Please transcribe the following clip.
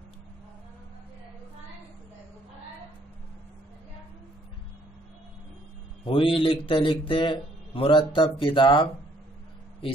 हुई लिखते लिखते मुरत्तब किताब।